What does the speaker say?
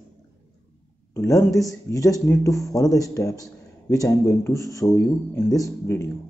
To learn this, you just need to follow the steps which I am going to show you in this video.